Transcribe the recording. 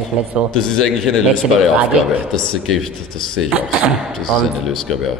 Nicht so. Das ist eigentlich eine lösbare Aufgabe. Das sehe ich auch so. Das ist eine lösbare.